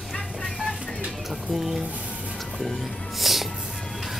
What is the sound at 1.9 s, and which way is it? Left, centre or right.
Music, right.